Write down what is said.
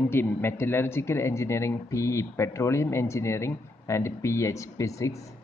Metallurgical Engineering, PE Petroleum Engineering and PH Physics.